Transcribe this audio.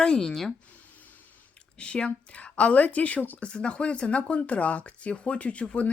Україні ще. Але ті, що знаходяться на контракті, хочуть, щоб вони.